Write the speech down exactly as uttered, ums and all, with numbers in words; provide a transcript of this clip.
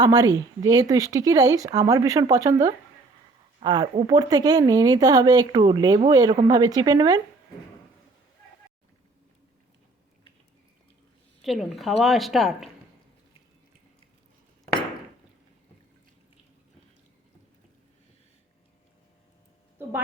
আমারই, যেহেতু sticky rice আমার ভীষণ পছন্দ। আর উপর থেকে নিয়ে নিতে হবে একটু লেবু, এরকমভাবে চিপে নেবেন। চলুন খাওয়া স্টার্ট। তো।